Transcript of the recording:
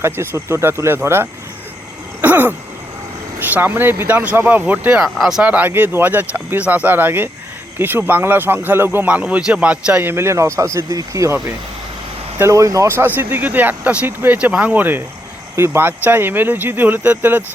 কাছে সত্যটা তুলে ধরা। সামনে বিধানসভা ভোটে আসার আগে, 2026 আসার আগে কিছু বাংলা সংখ্যালঘু মানুষ বলছে বাচ্চা এমএলএ নওশাদ সিদ্দিকী কী হবে? তাহলে ওই নওশাদ সিদ্দিকী তো একটা সিট পেয়েছে ভাঙড়ে, ওই বাচ্চা এমএলএ যদি হলে তাহলে।